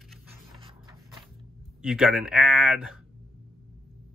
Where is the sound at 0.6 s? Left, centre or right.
Centre.